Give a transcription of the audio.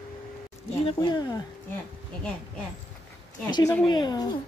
Gising na, kuya. Yeah. Gising na, kuya.